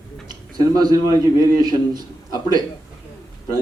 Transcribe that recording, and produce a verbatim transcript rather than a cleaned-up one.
Cinema సినిమాకి variations అప్పుడే.